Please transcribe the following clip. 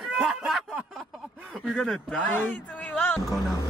We're gonna die. Wait, we will. Go now.